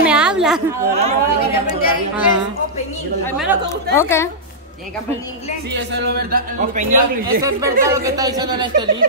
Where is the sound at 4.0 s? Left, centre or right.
Centre.